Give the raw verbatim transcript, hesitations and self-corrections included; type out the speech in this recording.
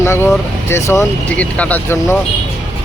নগর station ticket কাটার জন্য।